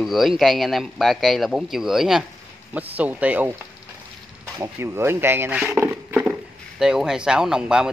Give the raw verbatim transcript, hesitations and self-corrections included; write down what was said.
Rưỡi cây nha anh em, ba cây là bốn triệu rưỡi ha. Mitsu tê u một triệu rưỡi cây nha anh em. tê u hai sáu nòng ba mươi.